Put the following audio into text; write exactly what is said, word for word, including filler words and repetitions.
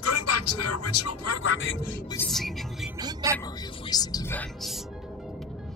Going back to their original programming with seemingly no memory of recent events.